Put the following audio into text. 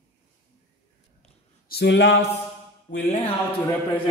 So last, we learn how to represent.